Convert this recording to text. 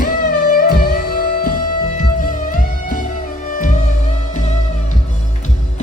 (no speech)